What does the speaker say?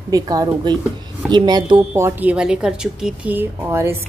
बेकार हो गई। ये मैं 2 पॉट ये वाले कर चुकी थी और इस।